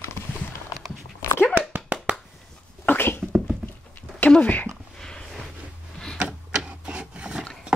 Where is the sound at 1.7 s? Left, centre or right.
Right.